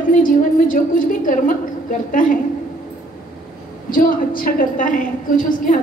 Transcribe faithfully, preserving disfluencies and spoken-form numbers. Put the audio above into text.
अपने जीवन में जो कुछ भी कर्म करता है, जो अच्छा करता है, कुछ उसके।